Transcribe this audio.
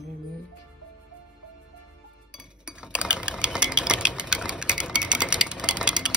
Milk.